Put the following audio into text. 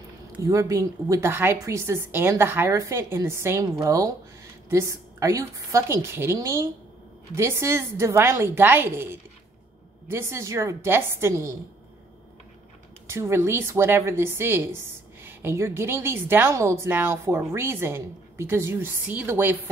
You are being with the High Priestess and the Hierophant in the same row. This, are you fucking kidding me? This is divinely guided. This is your destiny to release whatever this is. And you're getting these downloads now for a reason, because you see the way